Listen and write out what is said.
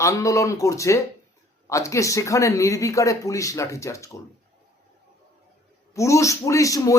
আন্দোলন করছে, আজকে সেখানে নির্বিকারে পুলিশ লাঠিচার্জ করল। পুরুষ পুলিশ।